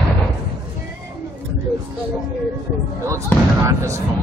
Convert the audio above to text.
It looks better on his phone.